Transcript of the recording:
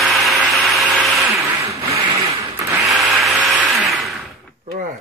Right.